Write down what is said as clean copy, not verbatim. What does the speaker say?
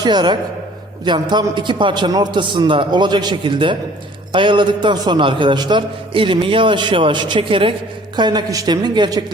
Başlayarak, yani tam iki parçanın ortasında olacak şekilde ayarladıktan sonra arkadaşlar, elimi yavaş yavaş çekerek kaynak işleminin gerçekleştireceğim.